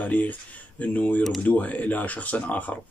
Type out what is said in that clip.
التاريخ أنه يرفدوها إلى شخص آخر.